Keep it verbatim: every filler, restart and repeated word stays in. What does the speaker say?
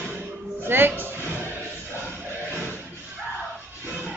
Six.